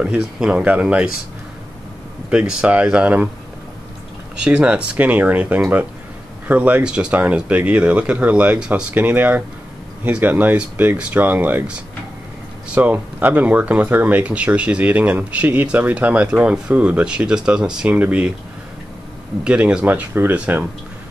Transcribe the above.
But he's, you know, got a nice big size on him. She's not skinny or anything, but her legs just aren't as big either. Look at her legs, how skinny they are. He's got nice, big, strong legs. So I've been working with her, making sure she's eating, and she eats every time I throw in food, but she just doesn't seem to be getting as much food as him.